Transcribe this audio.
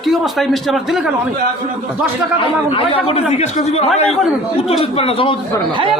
কি অবস্থা এই মিষ্টি আমার দিলে কেন? আমি 10 টাকা দাম এখন 9 টাকা করে জিজ্ঞেস করছি, 9 টাকা করে। উত্তর দিতে পারে না, জবাব দিতে পারে না। হ্যাঁ।